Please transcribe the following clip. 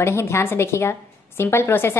बड़े ही ध्यान से देखिएगा, सिंपल प्रोसेस है।